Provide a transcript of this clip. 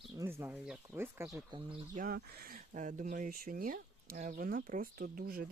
Не знаю, як ви скажете, але я думаю, що ні. Вона просто дуже.